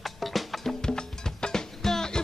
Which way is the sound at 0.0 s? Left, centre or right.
Centre.